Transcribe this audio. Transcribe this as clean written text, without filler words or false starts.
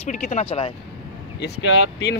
Speed कितना चला है? इसका 3।